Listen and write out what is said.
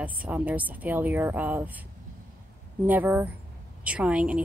There's a failure of never trying anything.